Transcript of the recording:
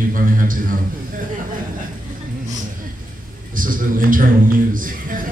Vanihati Dham. This is little internal news.